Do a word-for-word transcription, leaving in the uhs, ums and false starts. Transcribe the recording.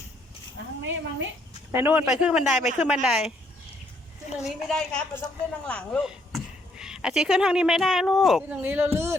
มาทางนี้มาทางนี้ ไปนู่นไปขึ้นบันไดไปขึ้นบันได ขึ้นทางนี้ไม่ได้ครับมันต้องขึ้นทางหลังลูก อาชีขึ้นทางนี้ไม่ได้ลูก ขึ้นทางนี้แล้วลื่น